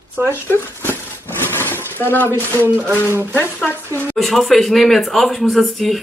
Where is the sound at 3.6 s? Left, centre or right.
Left.